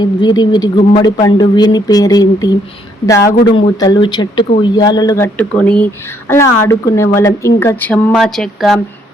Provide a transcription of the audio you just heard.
వీరి వీరి గుమ్మడి పండు వీని పేరేంటి, దాగుడు మూతలు, చెట్టుకు ఉయ్యాలలు కట్టుకొని అలా ఆడుకునే వాళ్ళం. ఇంకా చెమ్మ చెక్క.